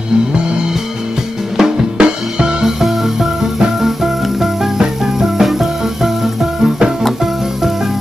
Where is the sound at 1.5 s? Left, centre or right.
Centre.